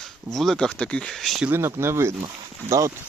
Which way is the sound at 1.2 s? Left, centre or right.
Centre.